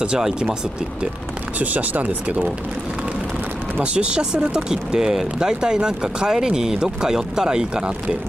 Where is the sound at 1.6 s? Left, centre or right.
Right.